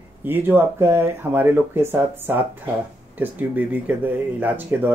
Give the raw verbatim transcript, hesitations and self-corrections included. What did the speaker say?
ये जो आपका हमारे लोग के साथ साथ था test tube baby के इलाज के दौरान।